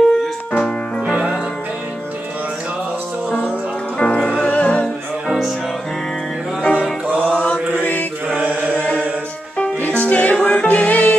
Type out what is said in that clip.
We are the Pentecostal conquerors. We shall hear the concrete thread. Each day we're